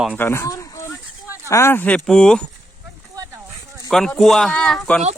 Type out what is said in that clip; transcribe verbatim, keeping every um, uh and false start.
องเขานะ อ่ะเฮปู ก่อนกลัวก่อน